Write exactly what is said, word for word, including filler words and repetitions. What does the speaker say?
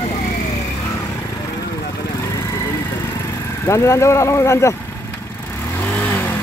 जान्छ जान्छ ओह्रालोमा जान्छ।